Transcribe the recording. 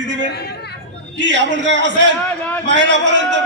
দিবেন কি এমন আছেন? মায়েরা বলেন তো।